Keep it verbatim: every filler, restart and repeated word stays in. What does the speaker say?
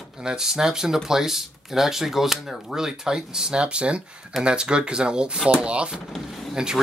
And that snaps into place. It actually goes in there really tight and snaps in, and that's good because then it won't fall off. And to